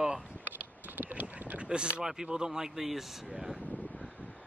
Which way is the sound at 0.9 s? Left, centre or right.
Right.